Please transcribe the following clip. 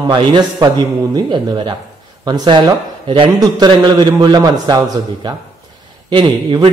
-13 എന്ന് വരാം. മനസ്സിലായല്ലോ? രണ്ട് ഉത്തരങ്ങൾ വരുമ്പോഴുള്ള മനസ്സിലാവാൻ ശ്രദ്ധിക്കാം. ഇനി ഇവിടെ.